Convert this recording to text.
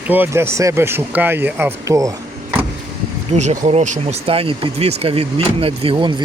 Хто для себе шукає авто в дуже хорошому стані, підвіска відмінна, двигун.